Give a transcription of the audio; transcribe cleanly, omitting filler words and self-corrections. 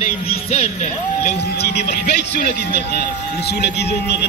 Disan, law tntini merḥba yis-wen agid-neɣ, nsul agid-wen.